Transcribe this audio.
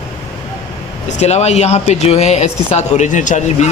इसके अलावा यहाँ पे जो है इसके साथ ओरिजिनल चार्जर भी।